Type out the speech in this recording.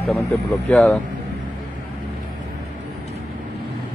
Prácticamente bloqueada.